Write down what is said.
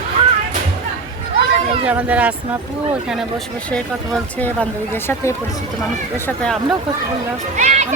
এই যে আমাদের আসমাপু ওখানে বসে বসে কথা বলছে বান্ধবীদের সাথে, পরিচিত মানুষদের সাথে। আমরাও কথা বললাম।